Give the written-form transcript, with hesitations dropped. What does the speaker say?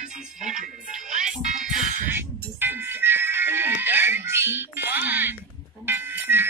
Regularly and practice social distancing. Iniligtas sa mga simpleng 31.